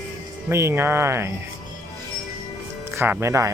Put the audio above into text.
นี่ง่าย ขาดไม่ได้